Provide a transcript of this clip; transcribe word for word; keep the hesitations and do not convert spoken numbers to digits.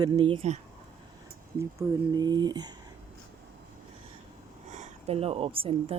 นนี้ค่ะ อยู่ปืนนี้ เป็นระบบเซ็นเตอร์.